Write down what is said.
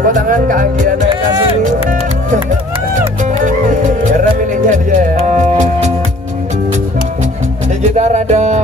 Tepuk tangan Kak Anggiana Eka sini. Karena miliknya dia ya. Di gitar ada